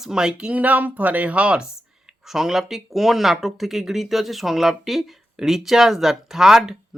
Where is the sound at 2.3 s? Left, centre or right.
Centre.